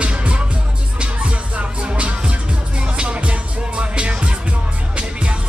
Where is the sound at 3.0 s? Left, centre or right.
Right.